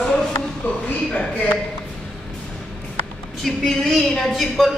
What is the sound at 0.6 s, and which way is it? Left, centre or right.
Speech, left.